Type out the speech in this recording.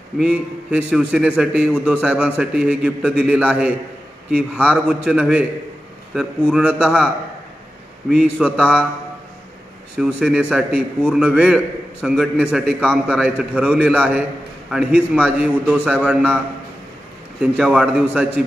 मी हे शिवसेनेसाठी, उद्धव साहेबांसाठी हे gift दिलेलं आहे की हारगुच्छ नव्हे तर पूर्णतः मी स्वतः शिवसेनेसाठी पूर्ण वेळ संघटनेसाठी काम करायचं ठरवलेलं आहे आणि हीच माझी उद्धव साहेबांना त्यांच्या वाढदिवसाची.